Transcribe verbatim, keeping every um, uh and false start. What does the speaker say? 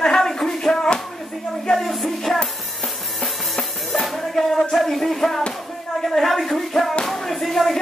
Have it quicker, only thing I'm getting sicker. Laughing again, I'm telling you, I'm gonna have it quicker. Only thing I'm.